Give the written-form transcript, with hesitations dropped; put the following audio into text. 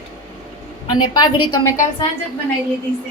અને પાઘડી તો મેં કાલ સાંજે જ બનાવી લીધી છે.